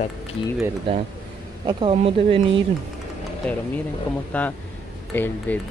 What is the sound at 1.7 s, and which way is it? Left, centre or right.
Speech, right.